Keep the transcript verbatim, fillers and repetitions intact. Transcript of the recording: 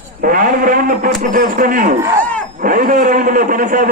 నాలుగు రౌండ్లు పూర్తి చేసుకుని ఐదో రౌండ్లో కొనసాగు.